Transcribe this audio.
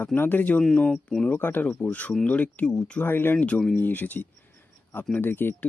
আপনাদের জন্য 15 কাঠার ওপর সুন্দর একটি উঁচু হাইল্যান্ড জমি নিয়ে এসেছি। আপনাদেরকে একটু।